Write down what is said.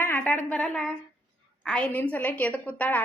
ಆಟ ಆಡಕ್ ಬರಲ್ಲ. ಆಯಿ ನಿನ್ ಸಲಕ್ಕೆ ಎದಕ್ ಕೂತಾಳ.